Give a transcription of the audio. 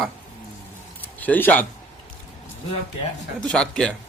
সেই স্বাদ, এত স্বাদ কে?